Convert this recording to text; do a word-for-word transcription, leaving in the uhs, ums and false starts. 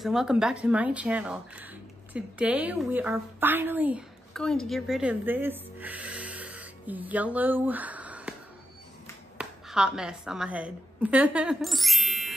And welcome back to my channel. Today we are finally going to get rid of this yellow hot mess on my head.